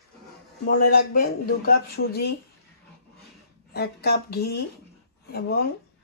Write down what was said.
মনে রাখবেন, 2 কাপ সুজি, 1 কাপ ঘি এবং